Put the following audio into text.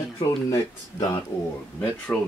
Metronext.org. Metro.